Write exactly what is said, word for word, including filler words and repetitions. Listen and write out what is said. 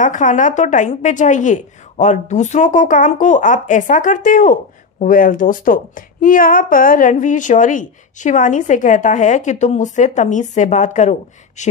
खाना तो टाइम पे चाहिए और दूसरों को काम को आप ऐसा करते हो। वेल, दोस्तों, यहाँ पर रणवीर शौरी शिवानी से कहता है कि तुम मुझसे तमीज से बात करो।